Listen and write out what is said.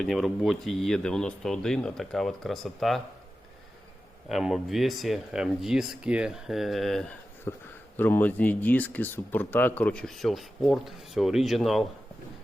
В роботі Е91, отака от красота. М-обвесі, М-диски, тормозні диски, супорта, короче, все в спорт, все оригінал.